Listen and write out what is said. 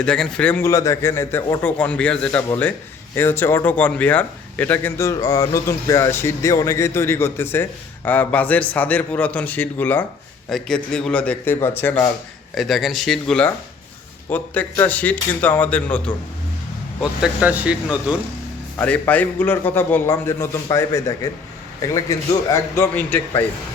দেখেন ফ্রেমগুলো দেখেন, এতে অটো কনভিয়ার যেটা বলে, এ হচ্ছে অটো কনভিয়ার। এটা কিন্তু নতুন শিট দিয়ে অনেকেই তৈরি করতেছে। বাজের ছাদের পুরাতন শিটগুলা, এই কেতলিগুলো দেখতেই পাচ্ছেন। আর এই দেখেন শিটগুলা, প্রত্যেকটা শিট কিন্তু আমাদের নতুন, প্রত্যেকটা শিট নতুন। আর এই পাইপগুলোর কথা বললাম যে নতুন পাইপ, এই দেখেন এগুলো কিন্তু একদম ইনটেক পাইপ।